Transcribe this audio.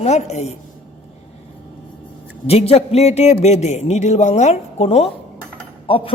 এই জিগজ্যাগ প্লেটে বেঁধে নিডল ভাঙার কোনো অপশন।